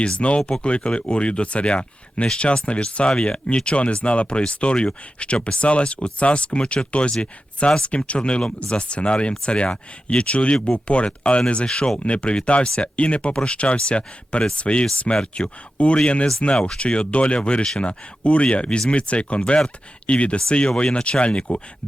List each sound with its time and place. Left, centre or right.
0.0 s speech: left
19.4 s speech: centre